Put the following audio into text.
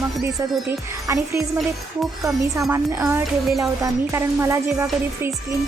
दिसत होती. आणि फ्रीजमध्ये खूप कमी सामान ठेवलेला होता मी, कारण मला जेव्हा कधी फ्रीज क्लीन.